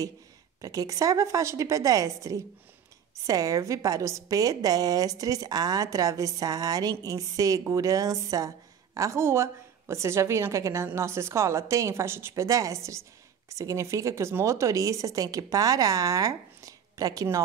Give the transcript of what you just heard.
Para que que serve a faixa de pedestre? Serve para os pedestres atravessarem em segurança a rua. Vocês já viram que aqui na nossa escola tem faixa de pedestres? Que significa que os motoristas têm que parar para que nós